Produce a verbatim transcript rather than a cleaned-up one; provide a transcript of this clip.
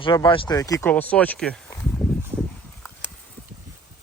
Вже бачите, які колосочки.